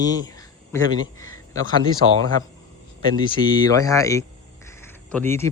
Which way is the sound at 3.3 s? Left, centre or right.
Centre.